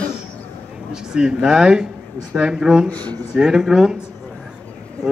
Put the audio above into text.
War nein, aus dem Grund und aus jedem Grund.